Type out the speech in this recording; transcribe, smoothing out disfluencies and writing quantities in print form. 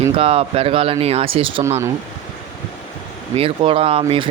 ఇంకా పెరగాలని ఆశిస్తున్నాను. మీరు కూడా మీ.